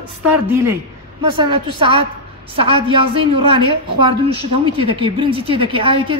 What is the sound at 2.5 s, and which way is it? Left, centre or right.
Speech, right.